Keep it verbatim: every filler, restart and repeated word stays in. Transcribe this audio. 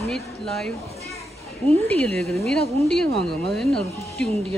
Meet live உண்டியல் இருக்குது. மீரா உண்டியல் வாங்க. அது என்ன ஒரு குட்டி உண்டியல்.